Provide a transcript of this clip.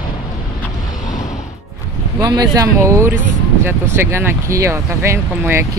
Bom, meus amores, já tô chegando aqui, ó. Tá vendo como é aqui?